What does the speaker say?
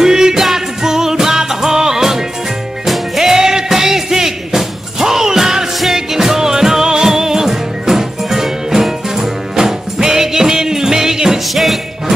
We got the bull by the horn. Everything's ticking. Whole lot of shaking going on. Making it and making it shake.